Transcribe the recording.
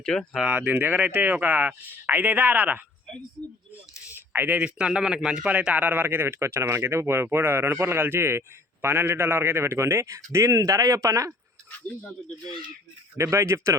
దీని దగ్గర అయితే ఒక 5 5 6 6 5 5 ఇస్తుందంట. మనకి మంచి పాలు అయితే 6 6 వరకు అయితే పెట్టుకోవచ్చు. మనకైతే రెండు పూటలు కలిసి 12 లీటర్ల వరకు అయితే పెట్టుకోండి. దీని ధర చెప్పనా? 75 చెప్తున్నారు.